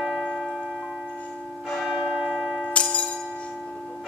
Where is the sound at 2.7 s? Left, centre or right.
Left.